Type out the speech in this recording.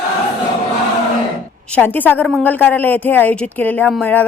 शांतीसागर मंगल कार्यालय येथे आयोजित केलेल्या मेळाव्यात.